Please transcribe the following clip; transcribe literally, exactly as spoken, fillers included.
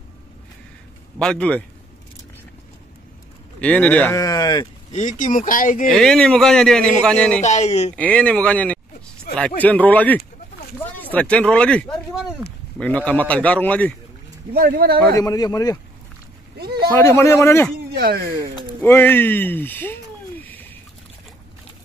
Balik dulu ya. Ini dia. Iki muka iki. Ini mukanya dia, ini mukanya ini. Ini mukanya ini. Strike chain roll lagi. Strike chain roll lagi. Menggunakan mata garong lagi. Di mana, di mana? Mana dia, mana dia, mana dia? Mana dia, mana dia, mana dia? Wih.